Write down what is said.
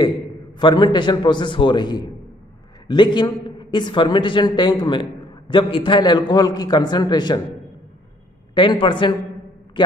Fermentation process हो रही है। लेकिन इस फर्मेंटेशन टैंक में जब इथाइल अल्कोहल की कंसंट्रेशन 10% के